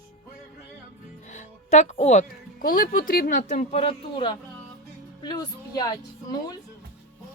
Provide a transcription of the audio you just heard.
Так от, коли потрібна температура плюс 5, 0,